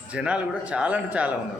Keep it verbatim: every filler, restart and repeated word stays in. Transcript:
జనాలు కూడా చాలా అంటే చాలా ఉన్నారు.